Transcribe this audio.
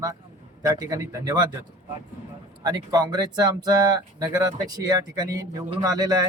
त्या ठिकाणी धन्यवाद देतो. आणि काँग्रेसचा आमचा नगराध्यक्ष या ठिकाणी निवडून आलेला आहे.